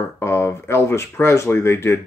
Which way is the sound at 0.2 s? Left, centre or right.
Left.